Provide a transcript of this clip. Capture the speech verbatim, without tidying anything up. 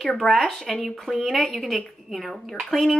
Your brush and you clean it. You can take, you know, your cleaning